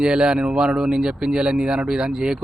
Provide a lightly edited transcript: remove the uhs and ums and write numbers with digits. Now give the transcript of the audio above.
చేయలే అని నువ్వు అనుడు, నేను చెప్పింది చేయలే, నీది అనుడు, ఇదని చేయకు.